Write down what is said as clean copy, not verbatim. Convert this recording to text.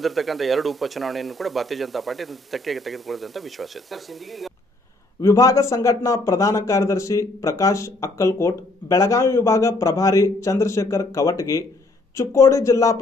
ಬಂದಿರತಕ್ಕಂಥ ಎರಡು ಉಪಚುನಾವಣೆಯನ್ನು ಕೂಡ ಭಾರತೀಯ ಜನತಾ ಪಾರ್ಟಿ ತೆಕ್ಕೆಗೆ ತೆಗೆದುಕೊಳ್ಳುತ್ತೆ ಅಂತ ವಿಶ್ವಾಸ ಇದೆ. ವಿಭಾಗ ಸಂಘಟನಾ ಪ್ರಧಾನ ಕಾರ್ಯದರ್ಶಿ ಪ್ರಕಾಶ್ ಅಕ್ಕಲ್ಕೋಟ್, ಬೆಳಗಾವಿ ವಿಭಾಗ ಪ್ರಭಾರಿ ಚಂದ್ರಶೇಖರ್ ಕವಟಗಿ, ಚಿಕ್ಕೋಡಿ ಜಿಲ್ಲಾ.